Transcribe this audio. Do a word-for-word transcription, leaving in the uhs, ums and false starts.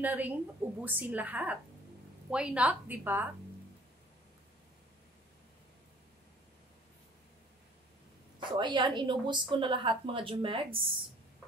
Na ring ubusin lahat. Why not, di ba? So, ayan, inubos ko na lahat mga Jumegs.